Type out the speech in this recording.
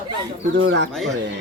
শুধু রাগ করে।